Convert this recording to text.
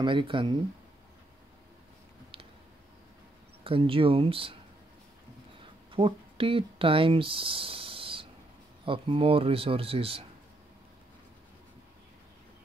American consumes 40 times of more resources.